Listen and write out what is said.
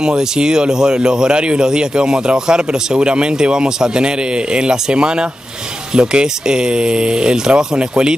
Hemos decidido los horarios y los días que vamos a trabajar, pero seguramente vamos a tener en la semana lo que es el trabajo en la escuelita.